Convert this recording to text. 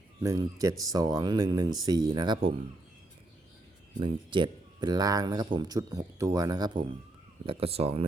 172 114 นะครับผม 17 เป็นล่างนะครับผมชุด 6 ตัวนะครับผม แล้วก็